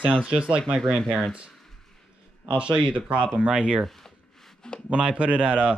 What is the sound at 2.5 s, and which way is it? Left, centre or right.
Speech, right.